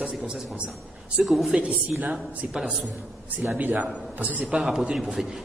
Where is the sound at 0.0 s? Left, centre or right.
Centre.